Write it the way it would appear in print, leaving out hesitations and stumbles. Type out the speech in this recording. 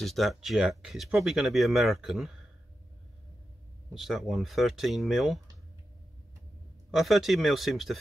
Is that jack? It's probably going to be American. What's that one? 13 mil. Oh, 13 mil seems to